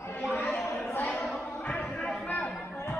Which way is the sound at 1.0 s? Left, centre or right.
Left.